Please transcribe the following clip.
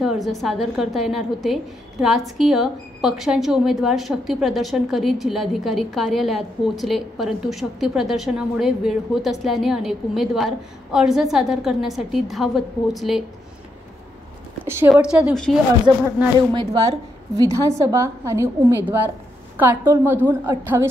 अर्ज सादर करता येणार होते. राजकीय पक्षांचे उमेदवार शक्ती प्रदर्शन करीत जिल्हाधिकारी कार्यालयात पोहोचले, परंतु शक्ती प्रदर्शनामुळे वेळ होत असल्याने अनेक उमेदवार अर्ज सादर करण्यासाठी धावत पोहोचले. शेवटच्या दिवशी अर्ज भरणारे उमेदवार विधानसभा आणि उमेदवार काटोलमधून 28.